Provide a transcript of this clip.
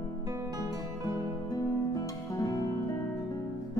(no speech)